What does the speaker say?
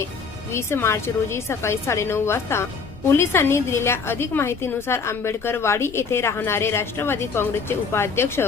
20 मार्च रोजी सकाळी 9:30 वाजता पोलिसांनी दिलेल्या अधिक माहितीनुसार आंबेडकर वाडी येथे राहणारे राष्ट्रवादी काँग्रेसचे उपाध्यक्ष.